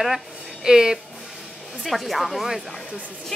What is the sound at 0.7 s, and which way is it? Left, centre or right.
Speech, centre.